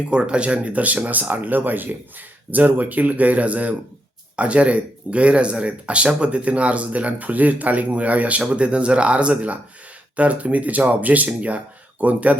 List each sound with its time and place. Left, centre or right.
0.1 s speech: right